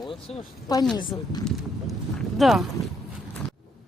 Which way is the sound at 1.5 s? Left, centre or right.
Centre.